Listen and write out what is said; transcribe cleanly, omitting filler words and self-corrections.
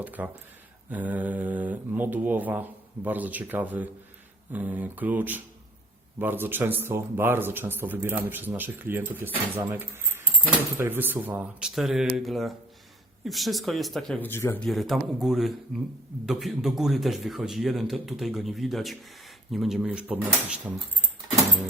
Modułowa, bardzo ciekawy klucz. Bardzo często wybierany przez naszych klientów jest ten zamek. No i tutaj wysuwa cztery rygle i wszystko jest tak jak w drzwiach Diery. Tam u góry, do góry też wychodzi jeden, tutaj go nie widać. Nie będziemy już podnosić tam.